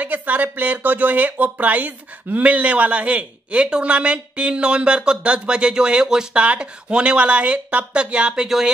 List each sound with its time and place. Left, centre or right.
0.0 s speech: right; by 8.6 s centre